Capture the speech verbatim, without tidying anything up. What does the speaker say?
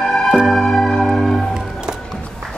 (no speech)